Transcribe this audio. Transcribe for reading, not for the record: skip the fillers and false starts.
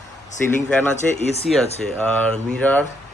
Ceiling fan আছে, AC আছে, আর mirror.